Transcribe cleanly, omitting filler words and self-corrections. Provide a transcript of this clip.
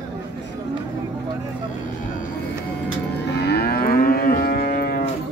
(no speech)